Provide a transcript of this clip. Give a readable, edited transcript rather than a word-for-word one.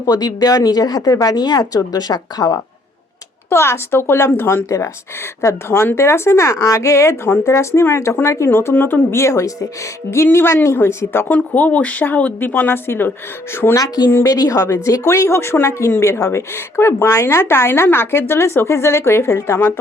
প্রদীপ দেওয়া নিজের হাতে বানিয়ে আর 14 শাক খাওয়া। তো আজ তো করলাম ধনতেরাস। তা ধনতেরাসে না, আগে ধনতেরাস নিয়ে মানে যখন আর কি নতুন নতুন বিয়ে হয়েছে, গিন্নি বান্নি হয়েছি, তখন খুব উৎসাহ উদ্দীপনা ছিল, সোনা কিনবেরই হবে, যে করেই হোক সোনা কিনবের হবে। একেবারে বায়না টায়না নাকের জলে চোখের জলে করে ফেলতাম। আর।